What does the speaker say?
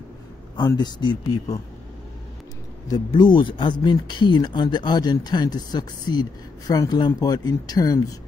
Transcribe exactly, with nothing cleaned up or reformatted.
On this deal, people. The Blues has been keen on the Argentine to succeed Frank Lampard in terms.